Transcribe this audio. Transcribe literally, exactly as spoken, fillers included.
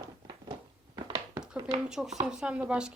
Köpeğimi çok sevsem de başka